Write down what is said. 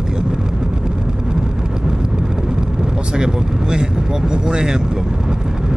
¿Entiendes? O sea que, por un ejemplo.